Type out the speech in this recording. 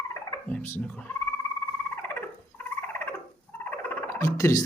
Hepsini koy. İttir.